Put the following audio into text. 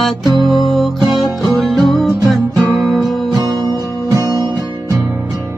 Bato ket ulupan to.